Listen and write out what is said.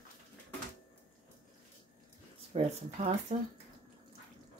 Spread some pasta.